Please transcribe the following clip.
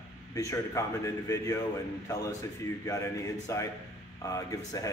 Be sure to comment in the video and tell us if you got any insight. Give us a heads.